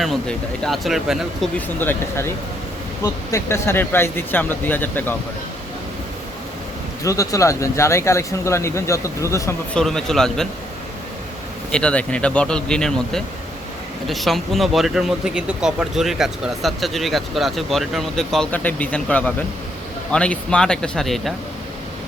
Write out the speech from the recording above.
মধ্যে এটা এটা আঁচলের প্যানেল, খুবই সুন্দর একটা শাড়ি। প্রত্যেকটা শাড়ির প্রাইস দিচ্ছি আমরা 2000 টাকা অফারে। দ্রুত চলে আসবেন, যারা এই কালেকশনগুলো নেবেন যত দ্রুত সম্ভব শোরুমে চলে আসবেন। এটা দেখেন, এটা বটল গ্রিনের মধ্যে, এটা সম্পূর্ণ বডিটার মধ্যে কিন্তু কপার জরির কাজ করা, সাচ্চা জরির কাজ করা আছে। বডিটার মধ্যে কলকা টাইপ ডিজাইন করা পাবেন। অনেক স্মার্ট একটা শাড়ি এটা।